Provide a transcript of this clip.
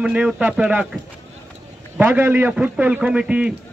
ᱱᱮᱣᱛᱟ ᱯᱮᱲᱟ ᱵᱟᱜᱟᱞᱤᱭᱟ ᱯᱷᱩᱴᱵᱚᱞ ᱠᱚᱢᱤᱴᱤ᱾